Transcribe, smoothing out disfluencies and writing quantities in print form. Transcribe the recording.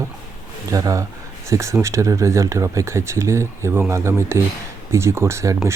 যারা সিক্স সেমিস্টারের রেজাল্টের অপেক্ষায় ছিলে এবং আগামীতে পিজি কোর্সে অ্যাডমিশন।